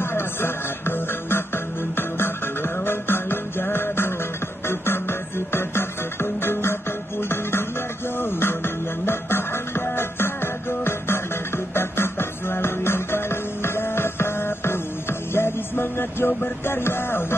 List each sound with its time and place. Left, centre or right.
0.0 s music: left